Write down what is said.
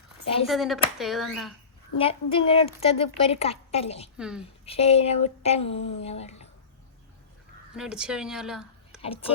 എന്താ ഇതിന്റെ പ്രത്യേകത എന്താ? ഞാൻ ഇതിങ്ങനെ എടുത്തത് ഇപ്പൊ ഒരു കട്ടല്ലേ? പക്ഷേ ഇതിനെ വിട്ടങ്ങനെ വെള്ളം. അങ്ങനെ അടിച്ചു കഴിഞ്ഞാലോ? അടിച്ച്.